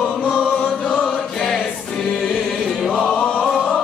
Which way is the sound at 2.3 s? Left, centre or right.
Centre.